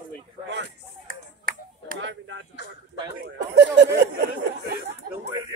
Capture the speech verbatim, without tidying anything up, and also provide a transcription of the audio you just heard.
Mark, remind me not to fuck with your boy.